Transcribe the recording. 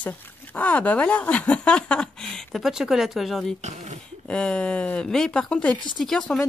Ah bah voilà. T'as pas de chocolat toi aujourd'hui. Mais par contre, t'as des petits stickers pour mettre.